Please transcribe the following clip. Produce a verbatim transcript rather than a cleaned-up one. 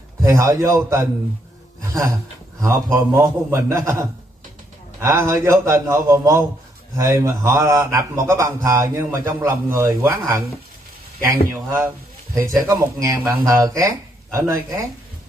Thì họ vô tình họ promote mình á, à, họ vô tình họ promote thì họ đập một cái bàn thờ, nhưng mà trong lòng người oán hận càng nhiều hơn thì sẽ có một ngàn bàn thờ khác ở nơi khác.